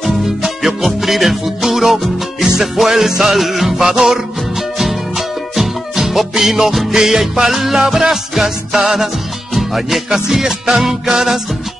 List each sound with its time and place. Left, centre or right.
0.0 s music: centre
3.8 s music: centre
5.6 s music: centre
7.0 s music: centre